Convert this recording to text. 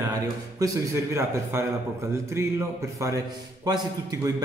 Questo vi servirà per fare la polca del trillo, per fare quasi tutti quei